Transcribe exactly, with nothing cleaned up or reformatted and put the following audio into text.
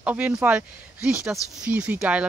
Auf jeden Fall riecht das viel, viel geiler.